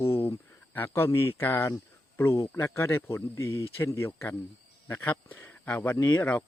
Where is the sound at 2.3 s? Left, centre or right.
Left.